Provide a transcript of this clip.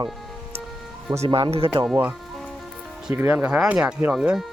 ว่าสิหมานคือเขาเจ้าบ่ ขี้กะเดือนก็หายากพี่น้องเอ้ย